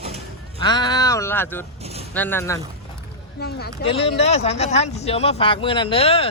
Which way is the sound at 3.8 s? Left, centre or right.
Left.